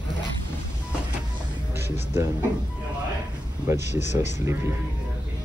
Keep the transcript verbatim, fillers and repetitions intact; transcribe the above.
She's done, but she's so sleepy.